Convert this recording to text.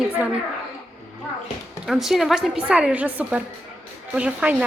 Z nami. A dzisiaj nam właśnie pisali, że super, że fajne.